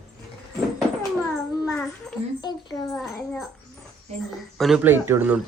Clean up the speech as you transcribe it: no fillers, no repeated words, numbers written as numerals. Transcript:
ഒരു പ്ലേറ്റ് ഇടുന്നു.